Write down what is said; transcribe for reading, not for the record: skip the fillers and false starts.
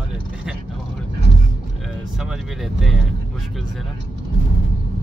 लेते हैं और समझ भी लेते हैं मुश्किल से ना।